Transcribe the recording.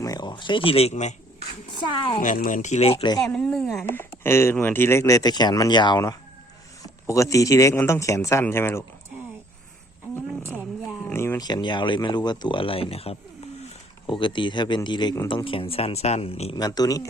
ไม่ออกใช่ทีเล็กไหม ใช่ เหมือนทีเล็กเลย แต่มันเหมือน เออเหมือนทีเล็กเลยแต่แขนมันยาวเนาะปกติทีเล็กมันต้องแขนสั้นใช่ไหมลูก ใช่ อันนี้มันแขนยาว นี่มันแขนยาวเลยไม่รู้ว่าตัวอะไรนะครับ ปกติถ้าเป็นทีเล็กมันต้องแขนสั้นๆนี่เหมือนตัวนี้